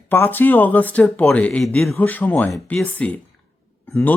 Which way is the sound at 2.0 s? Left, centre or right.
Left.